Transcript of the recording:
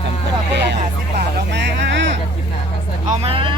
คำเขื่อนแก้ว 50 บาท เอามา เอามา